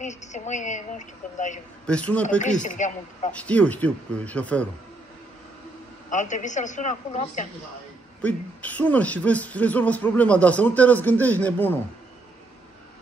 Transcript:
Cristi mâine, nu știu când ajung. Păi sună pe Cristi. Știu, cu șoferul. Ar trebui să-l sun acum noaptea. Păi sună și vezi, rezolvă problema, dar să nu te răzgândești, nebunul.